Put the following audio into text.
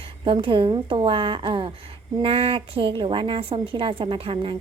รวมถึงตัว หน้าเค้กหรือว่าหน้าส้มที่เราจะมาทำนั้น